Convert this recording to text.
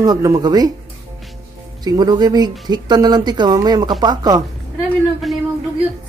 Ngag naman kami. Sige mo kay hiktan na lang tika mamaya makapaa ka. Grabe na pa nimong dugyot.